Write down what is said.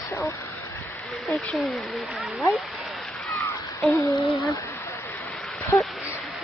So make sure you leave a like and put.